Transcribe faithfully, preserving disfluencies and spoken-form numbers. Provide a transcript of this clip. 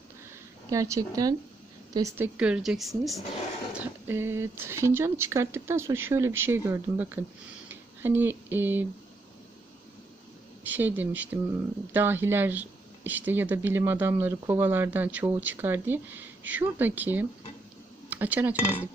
Gerçekten destek göreceksiniz. E, fincanı çıkarttıktan sonra şöyle bir şey gördüm. Bakın. Hani e, şey demiştim, dahiler işte ya da bilim adamları kovalardan çoğu çıkar diye. Şuradaki açar açmaz.